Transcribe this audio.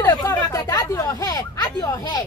Dey come market, add your hair, add your hair.